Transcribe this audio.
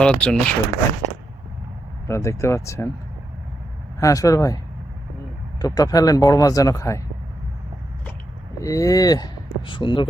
ধরার জন্য সোহেল ভাই, আপনারা দেখতে পাচ্ছেন। হ্যাঁ সোহেল ভাই, টোপটা ফেললেন, বড় মাছ যেন খায়। এ সুন্দর।